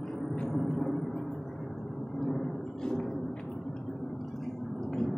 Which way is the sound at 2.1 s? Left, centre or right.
Centre.